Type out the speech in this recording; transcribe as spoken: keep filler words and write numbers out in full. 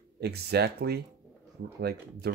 Exactly, like